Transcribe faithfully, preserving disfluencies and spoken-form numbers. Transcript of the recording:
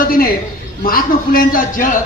पद्धतीने महात्मा फुलेंचा ज.